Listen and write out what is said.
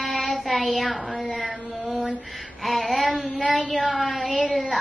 Saya'lamun. Alam naj'alil.